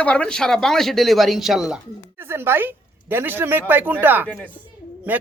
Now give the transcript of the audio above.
পারবেন সারা বাংলাদেশে ডেলিভারি ইনশাল্লাহ। ভাই ড্যানিশ মেক পাই কোনটা?